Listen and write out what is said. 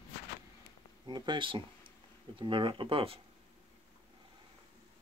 And the basin with the mirror above.